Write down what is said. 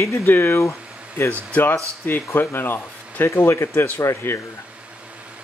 Need to do is dust the equipment off. Take a look at this right here.